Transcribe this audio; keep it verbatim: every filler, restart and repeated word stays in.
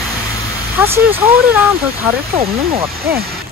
사실 서울이랑 별 다를 게 없는 것 같아.